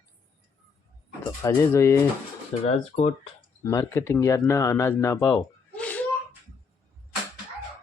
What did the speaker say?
તો આજે જોઈએ રાજકોટ માર્કેટિંગ યાર્ડના અનાજના ભાવ.